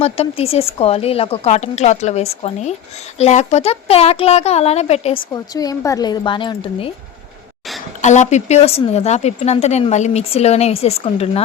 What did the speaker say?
మొత్తం తీసేసుకోవాలి ఇలా ఒక కాటన్ క్లాత్లో వేసుకొని, లేకపోతే ప్యాక్ లాగా అలానే పెట్టేసుకోవచ్చు, ఏం పర్లేదు, బాగానే ఉంటుంది. అలా పిప్పి వస్తుంది కదా, ఆ పిప్పినంతా నేను మళ్ళీ మిక్సీలోనే వేసేసుకుంటున్నా.